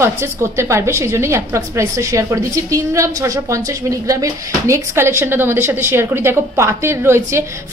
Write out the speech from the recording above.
Purchase করতে পারবে, সেই জন্যই অ্যাপ্রক্স প্রাইসটা শেয়ার করে দিচ্ছি। 3 গ্রাম 650 মিলিগ্রামের নেক্সট কালেকশনটা তোমাদের সাথে শেয়ার করি। দেখো পাতের রয়েছে।